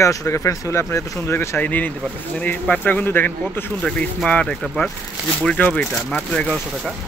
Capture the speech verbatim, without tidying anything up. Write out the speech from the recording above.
এগারোশো টাকা ফ্রেন্ডস হলে আপনারা এত সুন্দর একটা শাড়ি নিয়ে নিতে পারতেছেন। এই পাটটা কিন্তু দেখেন কত সুন্দর একটা স্মার্ট একটা পাট, যে বড়িটা হবে এটা মাত্র এগারোশো টাকা।